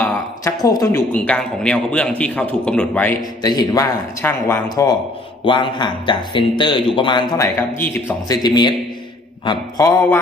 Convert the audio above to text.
ชักโครกต้องอยู่กึ่งกลางของแนวกระเบื้องที่เขาถูกกำหนดไว้ จะเห็นว่าช่างวางท่อวางห่างจาก center อยู่ประมาณเท่าไหร่ครับ 22 เซนติเมตร ครับพอวาง